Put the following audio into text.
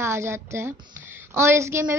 आ जाता है। और इस गेम में।